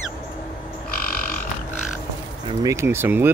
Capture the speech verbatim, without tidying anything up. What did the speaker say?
I'm making some little